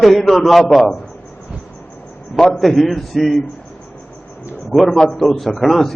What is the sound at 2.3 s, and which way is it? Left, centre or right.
A man's voice, centre.